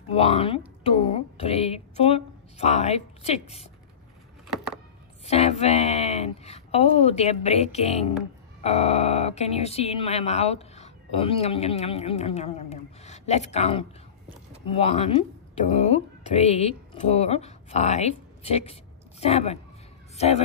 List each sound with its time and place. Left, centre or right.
0.1 s speech: centre
5.2 s a woman's voice: centre